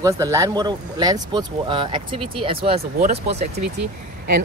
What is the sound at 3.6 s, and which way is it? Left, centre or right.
Speech, right.